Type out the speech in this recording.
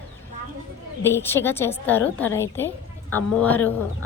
దీక్షగా చేస్తారు. తనైతే అమ్మవారు.